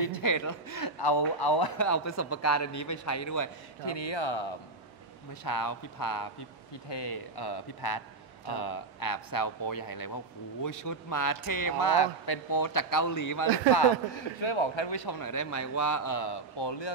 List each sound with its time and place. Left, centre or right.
0.0 s speech: left
3.8 s speech: left
5.4 s speech: left
14.1 s speech: left